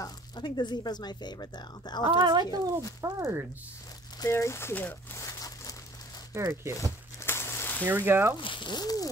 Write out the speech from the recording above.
I think the zebra's my favorite, though. The elephant's Oh, I like the little birds. Very cute. Very cute. Here we go. Ooh.